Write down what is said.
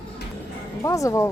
Базова.